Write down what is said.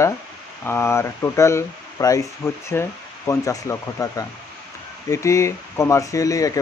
আর total price হচ্ছে 50 লক্ষ টাকা। এটি কমার্শিয়ালি।